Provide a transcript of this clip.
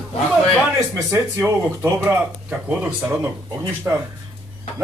Ima 12 meseci ovog oktobra, kako odoh sa rodnog ognjišta.